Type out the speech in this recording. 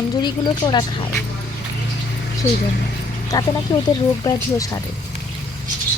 মঞ্জুরিগুলোকে ওরা খায়, সেই জন্য তাতে নাকি ওদের রোগ ব্যাধিও সারে।